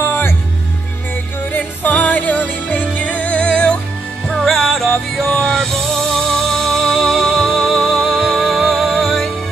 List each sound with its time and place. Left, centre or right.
0.0 s music: left
1.5 s music: left
4.3 s music: centre